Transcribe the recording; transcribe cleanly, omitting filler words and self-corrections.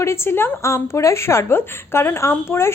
করেছিলাম আমপোড়ার শরবত, কারণ আমপোড়ার।